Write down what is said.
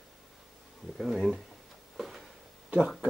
We go in. Just